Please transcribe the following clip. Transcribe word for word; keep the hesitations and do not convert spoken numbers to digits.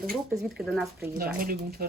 Групи, звідки до нас приїжджають. Да, ми любимо.